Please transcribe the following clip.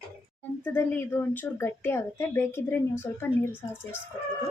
ಹಂತದಲ್ಲಿ ಇದು ಒಂಚೂರು ಗಟ್ಟಿ ಆಗುತ್ತೆ. ಬೇಕಿದ್ದರೆ ನೀವು ಸ್ವಲ್ಪ ನೀರು ಸಹ ಸೇರಿಸ್ಕೋಬೋದು.